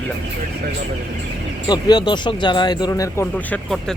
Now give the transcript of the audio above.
তো প্রিয় দর্শক, যারা এই ধরনের কন্ট্রোল শেড করতে